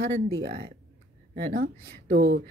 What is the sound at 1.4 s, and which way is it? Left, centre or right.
Speech, right.